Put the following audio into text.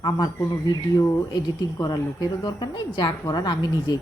আমার কোনো video editing করার লোকেরও দরকার নেই, যা করার আমি নিজেই।